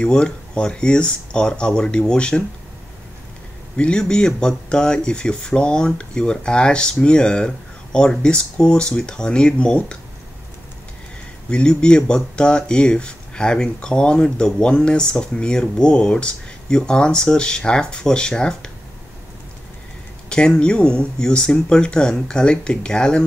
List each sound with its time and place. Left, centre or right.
0.0 s speech: centre
3.7 s speech: centre
11.5 s speech: centre
20.2 s speech: centre